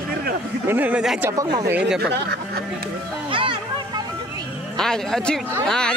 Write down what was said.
చెప్పకు మామ, ఏం చెప్పకు.